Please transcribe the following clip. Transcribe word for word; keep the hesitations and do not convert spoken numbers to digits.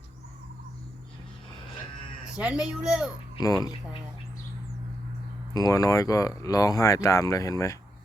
ฉันไม่อยู่แล้ว นู่น ค่ะ งัวน้อยก็ร้องไห้ตามเลยเห็นไหม